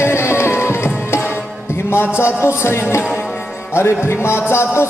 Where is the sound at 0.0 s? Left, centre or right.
Left.